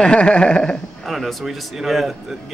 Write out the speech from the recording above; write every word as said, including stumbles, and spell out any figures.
I don't know. So we just, you know, Yeah. the, the,